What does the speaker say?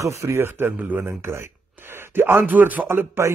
Vreugde en beloning kry. Die antwoord vir alle pyn.